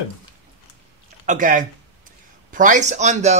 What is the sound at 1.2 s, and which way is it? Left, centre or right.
Speech, centre.